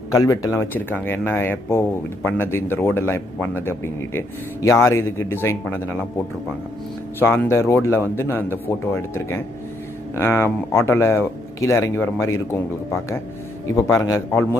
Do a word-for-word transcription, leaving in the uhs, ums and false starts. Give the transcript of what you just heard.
கல்வெட்டெல்லாம் வச்சுருக்காங்க. என்ன, எப்போ இது பண்ணது, இந்த ரோடெல்லாம் எப்போ பண்ணது அப்படின்ட்டு, யார் இதுக்கு டிசைன் பண்ணதுன்னெல்லாம் போட்டிருப்பாங்க. ஸோ அந்த ரோடில் வந்து நான் அந்த ஃபோட்டோ எடுத்திருக்கேன். ஆட்டோவில் கீழே இறங்கி வர மாதிரி இருக்கும் உங்களுக்கு பார்க்க. இப்போ பாருங்கள், ஆல்மோஸ்ட்.